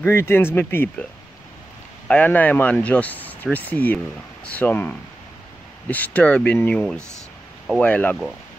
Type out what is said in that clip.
Greetings, my people. I and I man just received some disturbing news a while ago.